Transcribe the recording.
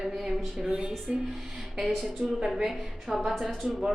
নিয়ে আমি সেলুনে গেছি। এই যে সে চুল কাটবে, সব বাচ্চারা চুল বড়।